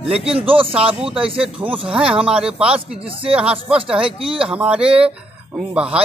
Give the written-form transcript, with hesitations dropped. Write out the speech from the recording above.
लेकिन दो साबूत ऐसे ठोस हैं हमारे पास कि जिससे यहाँ स्पष्ट है कि हमारे भाई।